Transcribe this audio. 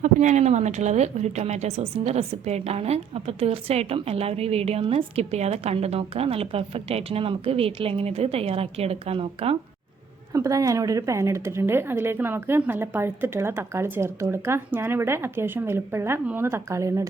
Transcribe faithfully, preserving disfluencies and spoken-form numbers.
അപ്പോൾ ഞാനിന്ന് വന്നിട്ടുള്ളത് ഒരു ടൊമാറ്റോ സോസിന്റെ റെസിപ്പി ആയിട്ടാണ്. അപ്പോൾ തീർച്ചയായിട്ടും എല്ലാവരും ഈ വീഡിയോ ഒന്ന് സ്കിപ്പ് ചെയ്യാതെ കണ്ടു നോക്കുക. നല്ല പെർഫെക്റ്റ് ആയിട്ട് തന്നെ നമുക്ക് വീട്ടിലെങ്ങനെ ഇത് തയ്യാറാക്കിയെടുക്കാൻ നോക്കാം. അപ്പോൾ ഇതാ ഞാനിവിടെ ഒരു പാൻ എടുത്തിട്ടുണ്ട്. അതിലേക്ക് നമുക്ക് നല്ല പഴുത്തിട്ടുള്ള തക്കാളി ചേർത്ത് കൊടുക്കാം. ഞാനിവിടെ അത്യാവശ്യം വലുപ്പമുള്ള മൂന്ന് തക്കാളിയാണ്.